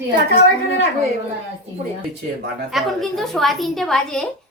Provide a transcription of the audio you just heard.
এখন কিন্তু 3:15 বাজে।